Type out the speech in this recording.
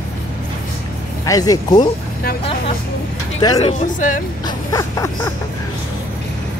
Is it cool? No, it's horrible. It was awesome.